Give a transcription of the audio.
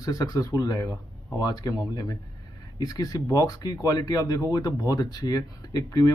से सक्सेसफुल रहेगा आवाज़ के मामले में। इसकी सिर्फ बॉक्स की क्वालिटी आप देखोगे तो बहुत अच्छी है, एक प्रीमियम।